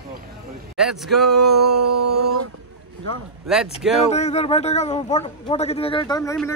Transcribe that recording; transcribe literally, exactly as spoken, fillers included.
Let's go, let's go. इधर बैठेगा तो फोटो फोटो खींचने के लिए टाइम नहीं मिलेगा।